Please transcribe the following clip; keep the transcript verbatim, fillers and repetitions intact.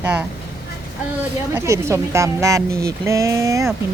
จ้า เออเดี๋ยวไม่ มากินส้มตำร้านนี้อีกแล้วพี่